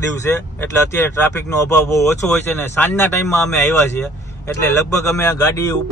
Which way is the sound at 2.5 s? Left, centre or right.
Centre.